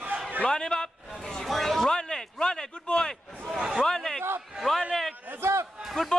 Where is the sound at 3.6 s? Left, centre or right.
Centre.